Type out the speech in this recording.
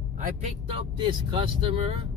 I picked up this customer.